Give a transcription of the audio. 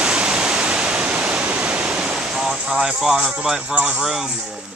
Room.